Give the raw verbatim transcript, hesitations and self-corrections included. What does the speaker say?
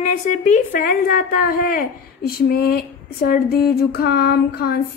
से भी फैल जाता है। इसमें सर्दी, जुकाम, खांसी।